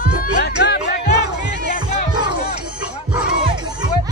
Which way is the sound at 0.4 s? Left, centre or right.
Left.